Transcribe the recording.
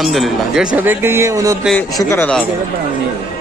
अल्हम्दुलिल्लाह जेड़ी शै विक गई है उन्होंने ते शुक्र अदा करो।